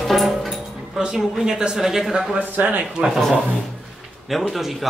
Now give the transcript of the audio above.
Prosím, uklidněte se, nedělejte takové scény kvůli tomu. Nebudu to říkat.